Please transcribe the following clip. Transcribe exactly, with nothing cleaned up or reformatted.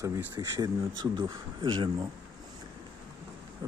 Osobistych siedmiu cudów Rzymu.